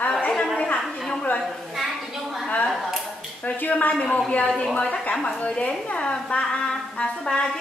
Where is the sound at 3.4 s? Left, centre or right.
Left.